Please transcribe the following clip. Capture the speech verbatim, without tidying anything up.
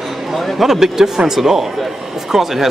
Not a big difference at all. Of course it has.